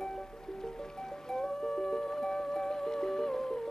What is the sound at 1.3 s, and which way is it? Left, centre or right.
Music, centre.